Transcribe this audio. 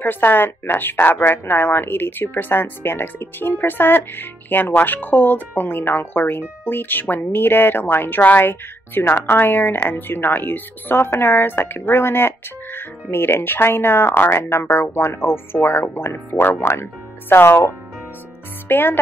mesh fabric, nylon 82%, spandex 18%, hand wash cold, only non-chlorine bleach when needed, line dry, do not iron, and do not use softeners that could ruin it. Made in China, RN number 104141. So spandex.